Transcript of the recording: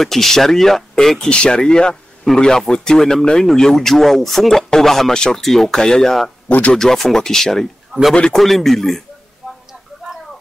Kisharia, kisharia, mndru yavotiwe namna inu ye udjuwa ufungwa, au pvaha masharti ya ukaya ya ngudjo djuwa afungwa kisharia. Ngapvo likoli mbili.